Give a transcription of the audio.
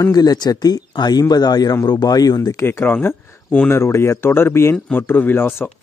4,50,000 ரூபாய் வந்து கேட்குறாங்க. ஓனருடைய தொடர்பு எண் மற்றும் விலாசம்.